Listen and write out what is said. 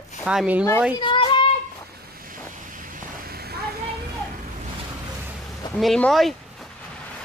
Hi, Milmoy. Milmoy.